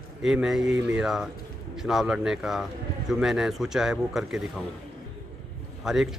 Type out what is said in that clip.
ये मैं यही मेरा चुनाव लड़ने का जो मैंने सोचा है वो करके दिखाऊंगा। हर एक।